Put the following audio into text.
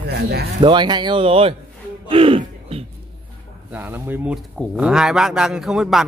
Đâu anh Hạnh đâu rồi? Giả là 11 củ. Hai bác đang không biết bàn.